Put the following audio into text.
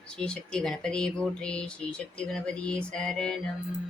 ஸ்ரீசக்தி கணபதியை போற்றி. ஸ்ரீசக்தி கணபதியே சரணம்.